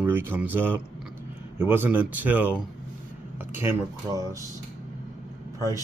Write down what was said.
Really comes up. It wasn't until I came across Price.